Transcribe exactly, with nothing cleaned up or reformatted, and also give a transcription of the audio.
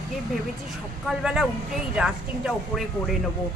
ভেবেছি সকালবেলা উঠেই ডাস্টিংটা ওপরে করে নেবো।